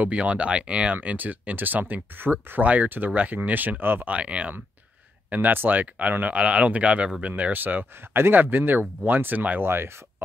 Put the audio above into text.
Beyond I am into something prior to the recognition of I am. And that's like, I don't know, I don't think I've ever been there. So I think I've been there once in my life.